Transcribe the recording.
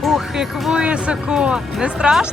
Ух, як високо! Не страшно?